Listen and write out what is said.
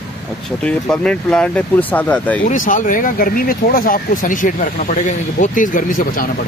अच्छा, तो ये परमानेंट प्लांट है, पूरे साल रहता है? पूरे साल रहेगा। गर्मी में थोड़ा सा आपको सनी शेड में रखना पड़ेगा, यानी कि बहुत तेज गर्मी से बचाना पड़ेगा।